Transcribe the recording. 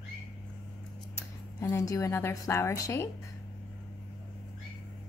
And then do another flower shape.